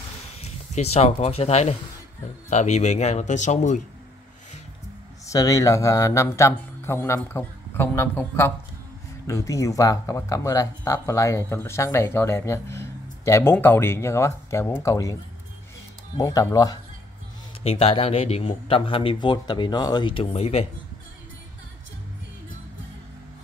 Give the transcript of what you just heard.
Phía sau các bác sẽ thấy này, tại vì bề ngang nó tới 60. Series là 500 050 0500. Đường tín hiệu vào các bác cắm ở đây, tap play này cho nó sáng đèn cho đẹp nha. Chạy 4 cầu điện nha các bác, chạy 4 cầu điện, 4 trầm loa. Hiện tại đang để điện 120V tại vì nó ở thị trường Mỹ về.